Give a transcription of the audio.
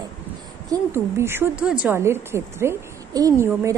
কিন্তু বিশুদ্ধ জলের ক্ষেত্রে এই নিয়মের